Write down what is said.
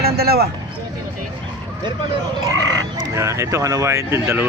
Ng dalawa. Yan, ito kanawayan din, dalawa.